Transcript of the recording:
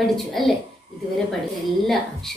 പഠിച്ചു അല്ലേ? ഇതുവരെ പഠിച്ച എല്ലാ അക്ഷരങ്ങളും.